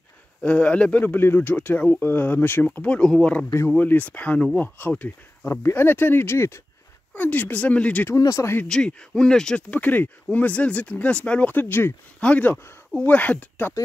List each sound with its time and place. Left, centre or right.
0.4 s speech: left
1.0 s speech: left
3.0 s speech: centre
3.7 s speech: left
5.5 s speech: left
7.2 s speech: left
8.2 s speech: left
8.6 s speech: centre
9.6 s speech: left
11.5 s speech: left
12.2 s speech: left